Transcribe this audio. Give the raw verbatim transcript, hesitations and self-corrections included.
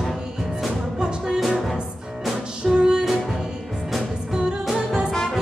Jeans, your watch glamorous, not sure what it means, but this photo of us.